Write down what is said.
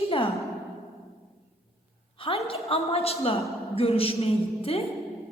Hangi amaçla görüşmeye gitti?